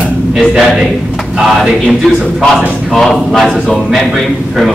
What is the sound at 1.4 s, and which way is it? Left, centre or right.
A man's voice, centre.